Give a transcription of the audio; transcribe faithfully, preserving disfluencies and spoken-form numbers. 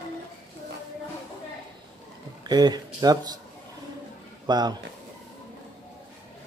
Ok, gấp vào.